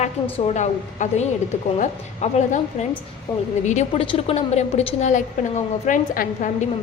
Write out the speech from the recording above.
Baking soda அதையும் எடுத்துக்கோங்க. அவ்வளோதான் ஃப்ரெண்ட்ஸ். உங்களுக்கு இந்த வீடியோ பிடிச்சிருக்கும் நம்புறேன். பிடிச்சிருந்தா லைக் பண்ணுங்கள். உங்கள் friends and family.